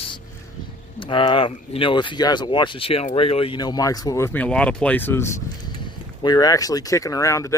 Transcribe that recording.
You know, if you guys have watched the channel regularly, you know Mike's went with me a lot of places. We were actually kicking around today.